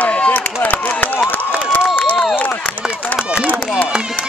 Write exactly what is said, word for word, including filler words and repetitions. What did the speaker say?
Big play, big loss. Big loss, maybe a fumble. Big loss.